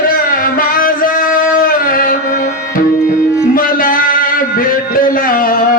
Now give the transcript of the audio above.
माझा मला भेटला.